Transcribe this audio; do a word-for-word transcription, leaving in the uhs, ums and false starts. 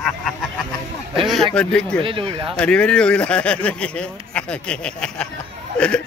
ไม่เป็นไร มันนึกอยู่ ผมไม่ได้ดูอยู่แล้ว อันนี้ไม่ได้ดูอยู่แล้วโอเคโอเค